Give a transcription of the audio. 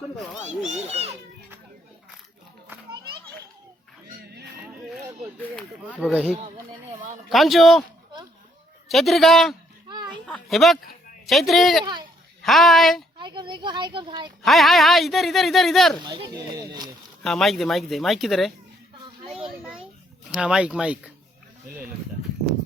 बघा ही कांचो, चैत्रिका, हे बघ चैत्री, हाय. हाय हाय हाय, इधर इधर इधर इधर. हाँ, माइक दे, माइक दे, माइक किधर है? हाँ, माइक माइक.